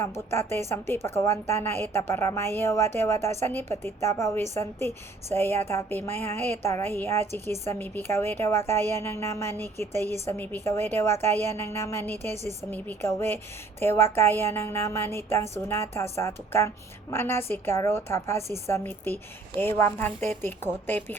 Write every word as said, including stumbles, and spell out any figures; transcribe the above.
สัมพุทธาเตสัมปิภควันตานาเอตปรมาเยวะเทวตาสนิปติตาภวิสันติเสยยถาปิไมหังเอตระหิอาจิกิสมิภิกเวเทวกายานังนามานิกิตยิสมิภิกเวเทวกายานังนามานิเทสิสมิภิกเวเทวกายานังนามานิตังสุนาถาสาธุกังมานาสิกโรธาภาสิสมิติ เอวัมพันเตติโขเตภิ